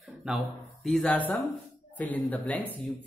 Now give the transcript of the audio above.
Now these are some fill in the blanks. You